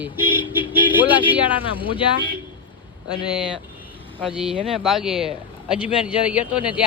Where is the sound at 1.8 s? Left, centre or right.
Centre.